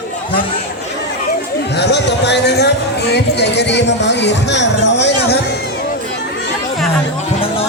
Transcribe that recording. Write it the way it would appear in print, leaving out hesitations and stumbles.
ครับ รอบต่อไปนะครับมีผู้ใหญ่ใจดีมาเหมาอีก500นะครับ คุณน้อง